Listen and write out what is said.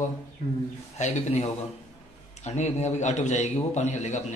Highway पे नहीं होगा। नहीं, अपने आप ऑटो जाएगी, वो पानी हलेगा अपने।